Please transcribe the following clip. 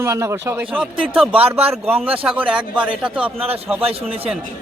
রান্নাঘর সব তীর্থ বারবার, গঙ্গাসাগর একবার, এটা তো আপনারা সবাই শুনেছেন।